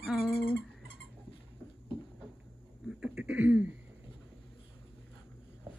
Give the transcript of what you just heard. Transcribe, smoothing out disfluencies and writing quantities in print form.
Oh.